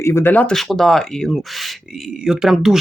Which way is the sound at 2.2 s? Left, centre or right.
Centre.